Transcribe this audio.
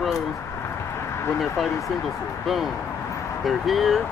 Throws when they're fighting single sword. Boom. They're here.